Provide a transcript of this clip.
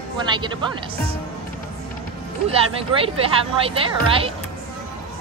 When I get a bonus. Ooh, that'd been great if it happened right there, right?